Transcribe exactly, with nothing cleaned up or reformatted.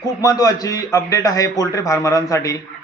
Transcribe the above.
खूप महत्त्वाची अपडेट आहे पोल्ट्री फार्मरांसाठी.